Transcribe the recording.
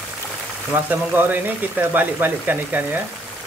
Semasa menggoreng ni kita balik-balikkan ikan ya.